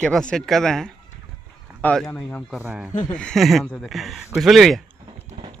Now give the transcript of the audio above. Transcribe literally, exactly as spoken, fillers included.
Camera set कर रहे हैं और नहीं हम कर रहे हैं, ध्यान से देखा। कुछ बोलिए भैया।